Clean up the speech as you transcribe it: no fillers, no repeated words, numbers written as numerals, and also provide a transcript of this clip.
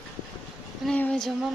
અને હવે જમવા.